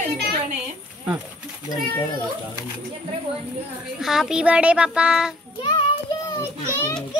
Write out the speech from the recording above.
Happy birthday papa.